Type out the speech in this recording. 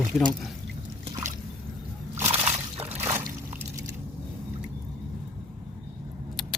พี่น้อง